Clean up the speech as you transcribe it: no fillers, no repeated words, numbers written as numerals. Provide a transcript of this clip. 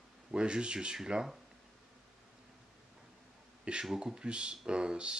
Ouais, juste je suis là et je suis beaucoup plus